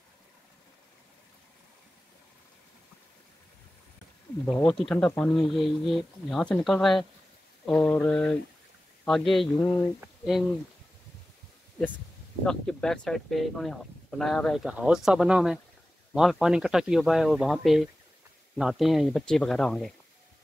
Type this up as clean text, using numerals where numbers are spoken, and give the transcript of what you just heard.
बहुत ही ठंडा पानी है ये यहाँ से निकल रहा है और आगे यूँ इन इस दरख्त के बैक साइड पे इन्होंने बनाया हुआ है एक हाउस सा बना हुआ है, वहाँ पे पानी इकट्ठा किया हुआ है और वहाँ पे नहाते हैं ये बच्चे वगैरह होंगे।